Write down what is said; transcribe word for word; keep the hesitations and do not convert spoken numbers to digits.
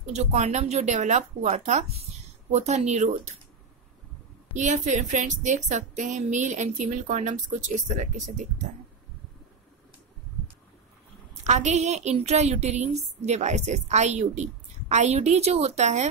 जो कॉन्डम जो डेवलप हुआ था वो था निरोध। ये फ्रेंड्स देख सकते हैं, male and female condoms कुछ इस तरीके से दिखता है। आगे है intra uterine devices, I U D. I U D जो होता है।